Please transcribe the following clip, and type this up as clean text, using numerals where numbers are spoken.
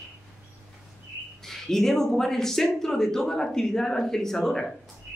Y debe ocupar el centro de toda la actividad evangelizadora.